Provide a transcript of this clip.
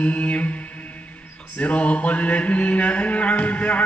صراط الذين أنعمت.